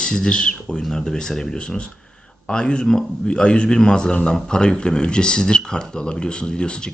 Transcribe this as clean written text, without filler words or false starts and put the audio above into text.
Ücretsizdir. Oyunlarda vesaire biliyorsunuz. A101 mağazalarından para yükleme ücretsizdir. Kartla alabiliyorsunuz. Videosu.